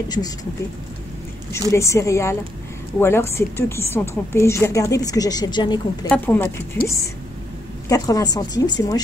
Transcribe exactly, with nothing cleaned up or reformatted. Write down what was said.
Je me suis trompée. Je voulais céréales. Ou alors c'est eux qui se sont trompés. Je vais regarder parce que j'achète jamais complet. Là pour ma pupuce, quatre-vingts centimes, c'est moins